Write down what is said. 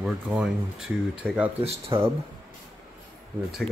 We're going to take out this tub. We're going to take